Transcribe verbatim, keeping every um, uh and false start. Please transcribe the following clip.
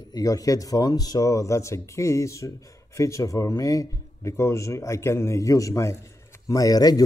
your headphones, so that's a key feature for me because I can use my, my regular.